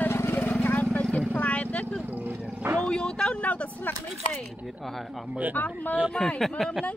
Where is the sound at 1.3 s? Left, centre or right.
Left.